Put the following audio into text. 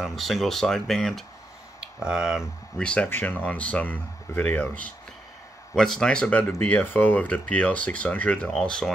Single sideband reception on some videos. What's nice about the BFO of the PL600, also